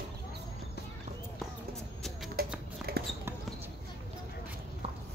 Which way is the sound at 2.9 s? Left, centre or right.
Right.